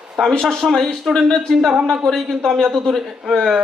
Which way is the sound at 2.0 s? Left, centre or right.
Centre.